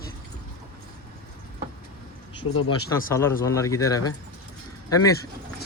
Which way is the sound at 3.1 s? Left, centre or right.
Centre.